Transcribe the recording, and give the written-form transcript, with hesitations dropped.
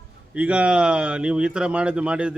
ಈಗ ನೀವು ಈ ಥರ ಮಾಡಿದ.